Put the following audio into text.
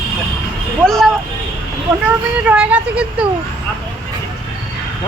বললাম 15 মিনিট হয়ে গেছে কিন্তু।